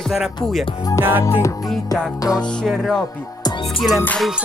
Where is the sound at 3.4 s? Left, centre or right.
Left.